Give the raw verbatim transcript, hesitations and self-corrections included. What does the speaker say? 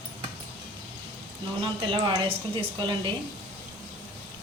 నూనె అంతా ఇలా వాడేసుకుని తీసుకోవాలండి.